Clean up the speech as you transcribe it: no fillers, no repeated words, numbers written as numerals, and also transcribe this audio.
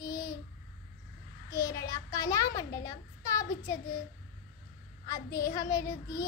കേരള കലാമണ്ഡലം സ്ഥാപിച്ചത്. അദ്ദേഹം എഴുതിയ.